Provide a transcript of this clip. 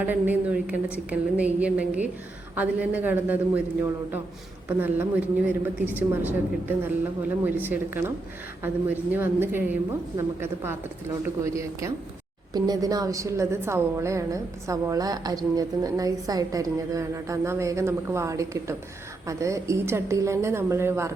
എണ്ണയൊന്നും ഒഴിക്കേണ്ട, ചിക്കനിൽ നെയ്യുണ്ടെങ്കിൽ അതിൽ തന്നെ കിടന്നത് മുരിഞ്ഞോളൂ കേട്ടോ. അപ്പോൾ നല്ല മുരിഞ്ഞ് വരുമ്പോൾ തിരിച്ച് മറിച്ചൊക്കെ ഇട്ട് നല്ലപോലെ മുരിച്ചെടുക്കണം. അത് മുരിഞ്ഞ് വന്ന് കഴിയുമ്പോൾ നമുക്കത് പാത്രത്തിലോട്ട് കോരി വയ്ക്കാം. പിന്നെ ഇതിനാവശ്യമുള്ളത് സവോളയാണ്. സവോള അരിഞ്ഞത് നൈസായിട്ട് അരിഞ്ഞത് വേണം കേട്ടോ. എന്നാൽ വേഗം നമുക്ക് വാടി കിട്ടും. അത് ഈ ചട്ടിയിൽ തന്നെ നമ്മൾ.